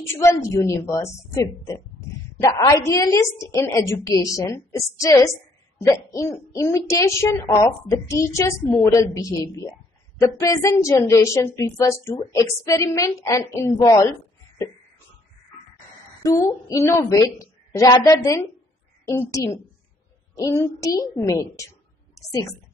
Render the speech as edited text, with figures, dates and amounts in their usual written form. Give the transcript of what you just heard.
Universe. Fifth, the idealist in education stressed the imitation of the teacher's moral behavior. The present generation prefers to experiment and involve to innovate rather than intimate. Sixth,